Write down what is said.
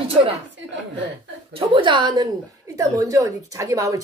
기초라. 네. 초보자는 일단 먼저 자기 마음을.